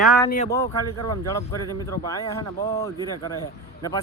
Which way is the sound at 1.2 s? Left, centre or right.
Centre.